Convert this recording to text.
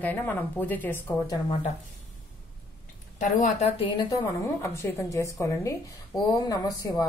మనం పూజ చేసుకోవచ్చు అనమాట. తరువాత తేనెతో మనము అభిషేకం చేసుకోవాలండి. ఓం నమః శివాయ.